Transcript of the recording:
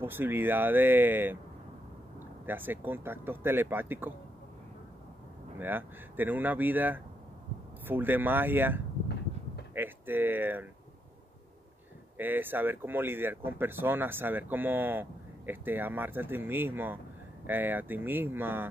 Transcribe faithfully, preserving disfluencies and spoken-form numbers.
Posibilidad de, de hacer contactos telepáticos, ¿verdad? Tener una vida full de magia, este, eh, saber cómo lidiar con personas, saber cómo este, amarte a ti mismo, eh, a ti misma.